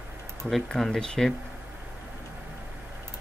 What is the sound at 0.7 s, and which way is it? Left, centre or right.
Speech, centre.